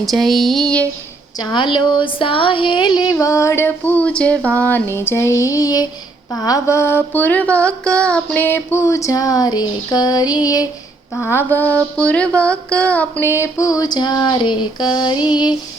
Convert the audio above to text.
જઈએ. ચાલો સાહેલી વડ પૂજવાને જઈએ, ભાવપૂર્વક આપણે પૂજા રે કરીએ, ભાવપૂર્વક આપણે પૂજા રે કરીએ.